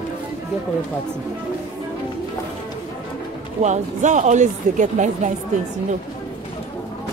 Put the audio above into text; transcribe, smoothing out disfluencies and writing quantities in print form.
Get correct party. Wow, Zara always they get nice, nice things, you know.